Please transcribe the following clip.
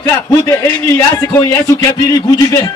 O DNA, cê conhece o que é perigo de verdade.